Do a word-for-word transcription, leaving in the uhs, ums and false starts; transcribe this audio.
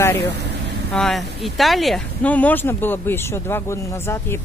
А, Италия, но можно было бы еще два года назад ей.